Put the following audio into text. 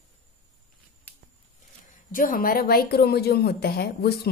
जो हमारा Y chromosome होता है वो।